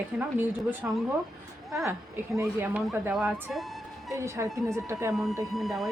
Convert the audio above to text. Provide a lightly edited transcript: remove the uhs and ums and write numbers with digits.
দেখে নাও, নিউ যুব সংঘ। হ্যাঁ, এখানে এই যে অ্যামাউন্টটা দেওয়া আছে, এই যে 3500 টাকা অ্যামাউন্টটা এখানে দেওয়াই।